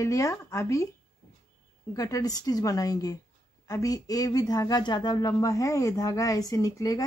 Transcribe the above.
लिया। अभी gutter stitch बनाएंगे। अभी ये भी धागा ज़्यादा लंबा है, ये धागा ऐसे निकलेगा।